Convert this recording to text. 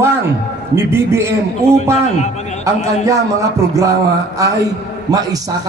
Ni BBM upang ang kanyang mga programa ay maisaka.